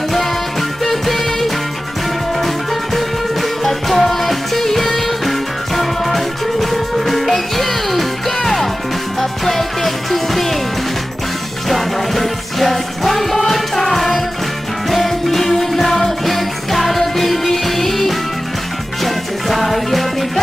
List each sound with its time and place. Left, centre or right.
0.1 s music: centre
3.6 s music: centre
11.7 s music: centre